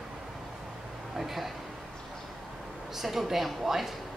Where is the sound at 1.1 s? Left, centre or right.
Centre.